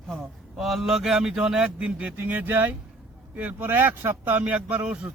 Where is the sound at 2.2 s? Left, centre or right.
Right.